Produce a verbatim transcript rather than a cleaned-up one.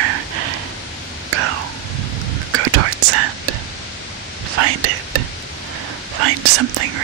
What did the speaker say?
Go. Go towards that. Find it. Find something.